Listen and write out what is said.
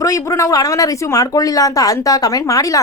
ಇಬ್ರು ನಾವು ಹಣವನ್ನ ರಿಸೀವ್ ಮಾಡ್ಕೊಳ್ಳಿಲ್ಲ ಅಂತ ಅಂತ ಕಮೆಂಟ್ ಮಾಡಿಲ್ಲ.